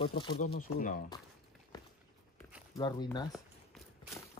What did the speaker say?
4x2 no sube. No. Lo arruinás.